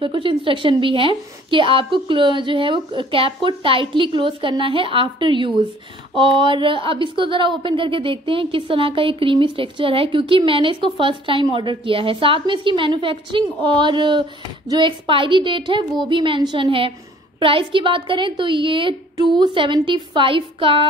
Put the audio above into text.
पर कुछ इंस्ट्रक्शन भी हैं कि आपको जो है वो कैप को टाइटली क्लोज करना है आफ्टर यूज। और अब इसको ज़रा ओपन करके देखते हैं किस तरह का ये क्रीमी टेक्सचर है, क्योंकि मैंने इसको first time order किया है। साथ में इसकी मैन्युफैक्चरिंग और जो एक्सपायरी डेट है वो भी मेंशन है। प्राइस की बात करें तो ये 275 का।